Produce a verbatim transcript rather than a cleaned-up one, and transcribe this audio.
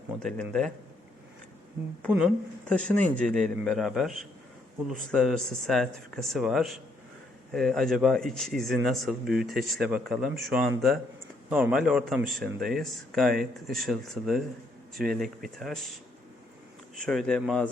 Modelinde. Bunun taşını inceleyelim beraber. Uluslararası sertifikası var. Ee, acaba iç izi nasıl? Büyüteçle bakalım. Şu anda normal ortam ışığındayız. Gayet ışıltılı, civelek bir taş. Şöyle mağaza